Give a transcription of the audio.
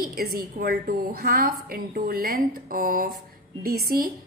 Is equal to half into length of DC.